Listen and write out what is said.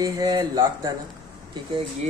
ये है लाखदाना, ठीक है। ये